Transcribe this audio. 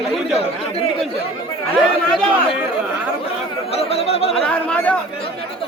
Madhava.